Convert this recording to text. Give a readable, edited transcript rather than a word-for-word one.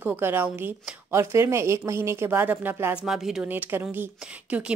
होकर आऊंगी और फिर मैं एक महीने के बाद अपना प्लाज्मा भी डोनेट करूंगी, क्योंकि।